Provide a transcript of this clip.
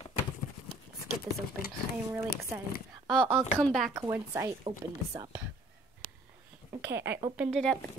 Let's get this open. I am really excited. I'll come back once I open this up. Okay, I opened it up.